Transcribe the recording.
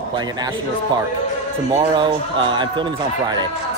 Playing at Nationals Park. Tomorrow, I'm filming this on Friday.